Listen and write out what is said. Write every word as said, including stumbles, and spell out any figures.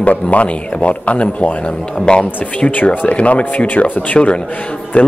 About money, about unemployment, about the future of the economic future of the children. They